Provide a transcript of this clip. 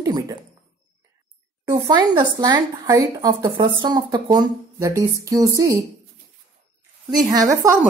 To find the slant height of the frustum of the cone, that is QC, we have a formula.